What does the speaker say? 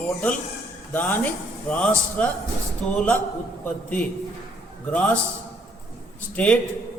Total దాని రాష్ట్ర స్థూల ఉత్పత్తి, గ్రాస్ స్టేట్.